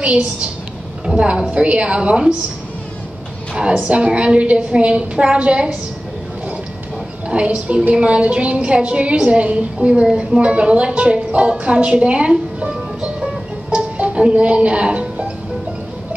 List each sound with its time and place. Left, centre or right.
0.0 s a woman's voice: right
3.5 s a woman's voice: right
7.2 s a woman's voice: right
13.7 s music: right